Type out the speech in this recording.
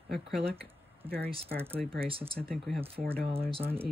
Acrylic, very sparkly bracelets. I think we have $4 on